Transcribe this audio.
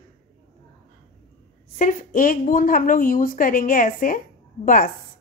सिर्फ एक बूंद हम लोग यूज़ करेंगे ऐसे, बस।